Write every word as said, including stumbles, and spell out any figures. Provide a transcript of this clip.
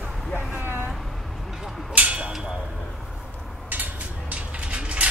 Ja, die zag ik ook staan daar.